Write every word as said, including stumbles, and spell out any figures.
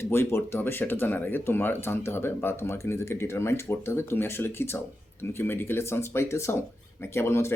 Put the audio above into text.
বই পড়তে হবে সেটা জানার আগে তোমার জানতে হবে বা তোমাকে নিজেকে ডিটারমাইন্ড করতে হবে তুমি আসলে কী চাও। তুমি কি মেডিকেলের চান্স পাইতে চাও, না কেবলমাত্র।